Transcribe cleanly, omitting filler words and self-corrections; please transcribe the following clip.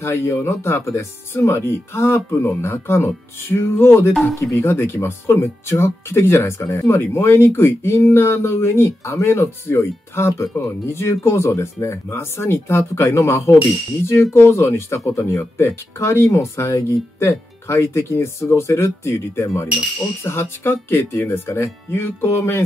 対応のタープです。つまり、タープの中の中央で焚き火ができます。これめっちゃ画期的じゃないですかね。つまり、燃えにくいインナーの上に雨の強いタープ。この二重構造ですね。まさにタープ界の魔法瓶。二重構造にしたことによって、光も遮って、快適に過ごせるっていう利点もあります。大きさ八角形っていうんですかね。有効面